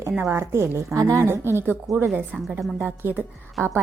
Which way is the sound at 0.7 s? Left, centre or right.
Right.